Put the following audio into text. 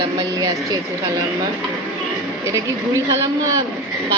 খালাম্মা নিয়ে আসছে, এসু খালাম্মা। এটা কি বুড়ি খালাম্মা?